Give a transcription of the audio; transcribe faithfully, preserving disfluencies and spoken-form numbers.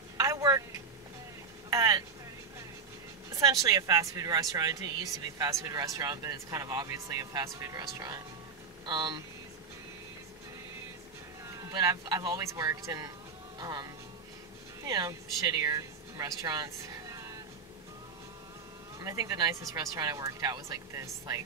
I work at essentially a fast food restaurant. It didn't used to be a fast food restaurant, but it's kind of obviously a fast food restaurant. Um, but I've, I've always worked in, um, you know, shittier restaurants. I think the nicest restaurant I worked at was like this, like,